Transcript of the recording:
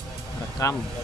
Rekam.